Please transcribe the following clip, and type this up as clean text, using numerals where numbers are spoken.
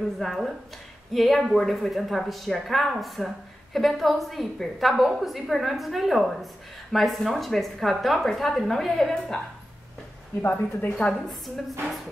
Usá-la. E aí a gorda foi tentar vestir a calça, arrebentou o zíper. Tá bom que o zíper não é dos melhores, mas se não tivesse ficado tão apertado, ele não ia arrebentar. E Babi tá deitada em cima dos meus.